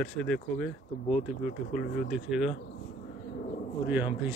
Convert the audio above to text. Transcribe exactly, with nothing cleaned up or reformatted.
इधर से देखोगे तो बहुत ही ब्यूटीफुल व्यू दिखेगा। और यहाँ भी।